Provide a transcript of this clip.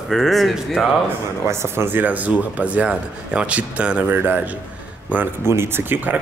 Verde e tal. Mano, olha essa fanzeira azul, rapaziada. É uma Titan, na verdade. Mano, que bonito. Isso aqui o cara